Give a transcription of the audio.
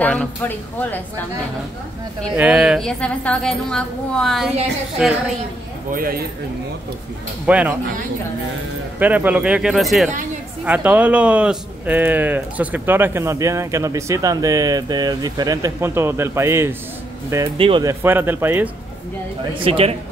Bueno. Frijoles también. Y esa vez estaba cayendo un agua terrible. Voy a ir en moto, fíjate. Bueno, espere, pues lo que yo quiero decir, a todos los suscriptores que nos vienen, que nos visitan de diferentes puntos del país, de fuera del país, si quieren.